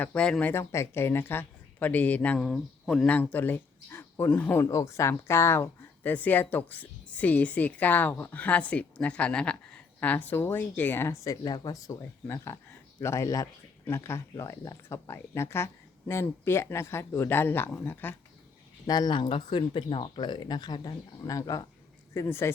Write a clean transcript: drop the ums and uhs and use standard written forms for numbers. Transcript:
จากแว่นไม่ต้องแปลกใจนะคะ พอดีนางหุ่นนางตัวเล็ก หุ่นอก39แต่เสื้อตก449 50นะคะ สวยจริงนะเสร็จแล้วก็สวยนะคะรอยรัดนะคะรอยรัดเข้าไปนะคะ แน่นเปี้ยนะคะ ดูด้านหลังนะคะ ด้านหลังก็ขึ้นเป็นหนอกเลยนะคะ ด้านหลังนางก็ขึ้นใส